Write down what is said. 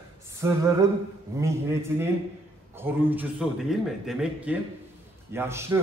Sırların mihnetinin koruyucusu değil mi? Demek ki yaşlı.